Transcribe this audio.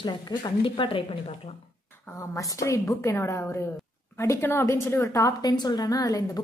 இருக்குது. கண்டிப்பாக ட்ரை பண்ணி பார்க்கலாம். Must read book. என்னோட ஒரு படிக்கணும் அப்படின்னு சொல்லி ஒரு டாப் 10 சொல்கிறேன்னா அதில் இந்த புக்.